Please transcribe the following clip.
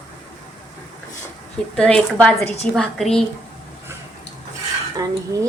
इथं एक बाजरीची भाकरी आणि ही.